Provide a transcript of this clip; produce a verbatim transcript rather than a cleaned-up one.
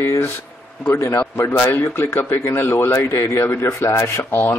Is good enough, but while you click a pic in a low light area with your flash on.